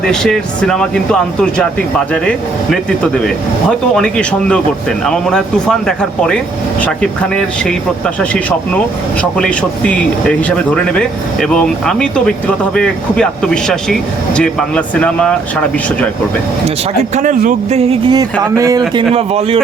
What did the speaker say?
দেশের সিনেমা কিন্তু আন্তর্জাতিক বাজারে নেতৃত্ব দেবে। হয়তো অনেকেই সন্দেহ করতেন, আমার মনে হয় তুফান দেখার পরে শাকিব খানের সেই প্রত্যাশা, সেই স্বপ্ন সকলেই সত্যি হিসাবে ধরে নেবে। এবং আমি তো ব্যক্তিগতভাবে খুবই আত্মবিশ্বাসী যে বাংলা সিনেমা সারা বিশ্ব জয় করবে। শাকিব খানের লুক দেখে কি তামিল কিংবা বলিউড?